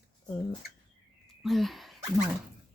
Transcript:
No.